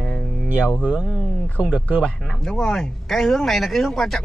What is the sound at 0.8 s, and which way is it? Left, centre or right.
Speech, right.